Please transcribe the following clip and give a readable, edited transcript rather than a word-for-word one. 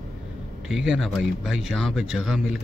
ठीक है ना भाई। भाई यहाँ पे जगह मिल।